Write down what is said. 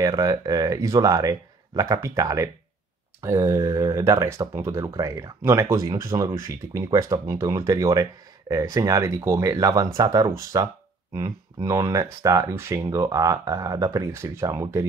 Per isolare la capitale dal resto appunto dell'Ucraina. Non è così, non ci sono riusciti, quindi questo appunto è un ulteriore segnale di come l'avanzata russa non sta riuscendo ad aprirsi, diciamo,